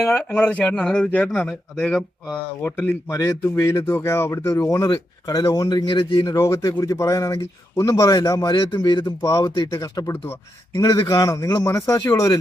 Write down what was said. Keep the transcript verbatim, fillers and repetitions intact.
ഞങ്ങളുടെ ചേട്ടനാണ്. ഞങ്ങളുടെ ഒരു ചേട്ടനാണ് അദ്ദേഹം. ആ, ഹോട്ടലിൽ മഴയത്തും വെയിലത്തും ഒക്കെ അവിടുത്തെ ഒരു ഓണർ, കടയിലെ ഓണർ ഇങ്ങനെ ചെയ്യുന്ന രോഗത്തെക്കുറിച്ച് പറയാനാണെങ്കിൽ ഒന്നും പറയാനില്ല. ആ മഴയത്തും വെയിലത്തും പാവത്തെ ഇട്ട് കഷ്ടപ്പെടുത്തുക. നിങ്ങളിത് കാണണം. നിങ്ങൾ മനസാക്ഷിയുള്ളവരല്ലേ?